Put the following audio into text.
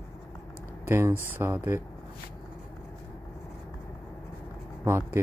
点差で負け。